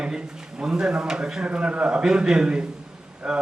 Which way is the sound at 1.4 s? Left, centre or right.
Right.